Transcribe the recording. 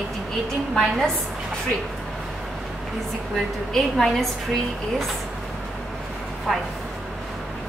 18. 18 minus 3 is equal to 8 minus 3 is 5.